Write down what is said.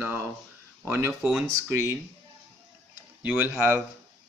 Now on your phone screen you will have